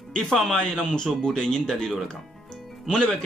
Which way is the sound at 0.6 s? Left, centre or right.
Centre.